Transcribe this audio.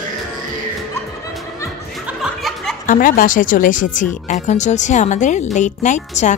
আমরা বাসায় চলে এসেছি। এখন চলছে আমাদের লেট নাইট চা।